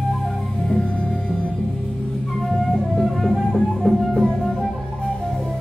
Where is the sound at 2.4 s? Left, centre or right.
Centre.